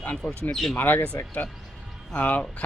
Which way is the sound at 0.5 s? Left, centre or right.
Centre.